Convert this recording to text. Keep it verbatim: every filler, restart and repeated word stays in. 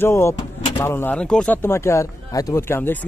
Javob. Balonlarni ko'rsatdim aka. Aytib o'tganimdek.